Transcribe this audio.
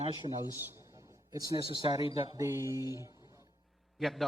Nationals, it's necessary that they get the